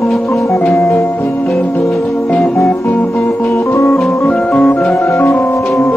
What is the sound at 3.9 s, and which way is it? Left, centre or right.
Organ, centre.